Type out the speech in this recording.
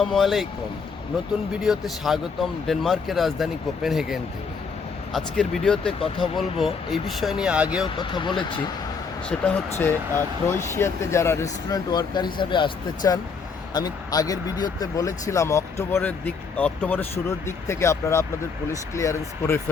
আসসালামু আলাইকুম। নতুন ভিডিওতে স্বাগতম ডেনমার্কের রাজধানী কোপেনহেগেন থেকে। আজকের ভিডিওতে কথা বলবো এই বিষয় নিয়ে, আগেও কথা বলেছি, সেটা হচ্ছে ক্রোয়েশিয়াতে যারা রেস্টুরেন্ট ওয়ার্কার হিসাবে আসতে চান, আমি আগের ভিডিওতে বলেছিলাম অক্টোবরের শুরুর দিক থেকে আপনারা আপনাদের পুলিশ ক্লিয়ারেন্স করে।